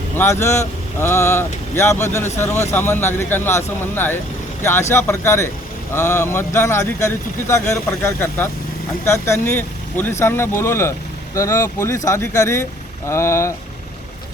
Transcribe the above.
माझं याबद्दल सर्वसामान्य नागरिकांना असं म्हणणं आहे की अशा प्रकारे मतदान अधिकारी चुकीचा गैरप्रकार करतात आणि त्यात त्यांनी पोलिसांना बोलवलं तर पोलीस अधिकारी.